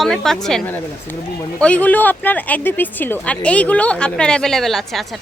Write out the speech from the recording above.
কমে পাচ্ছেন। ওইগুলো আপনার 1-2 পিস ছিল, আর এইগুলো আপনার অ্যাভেলেবেল আছে। আচ্ছা।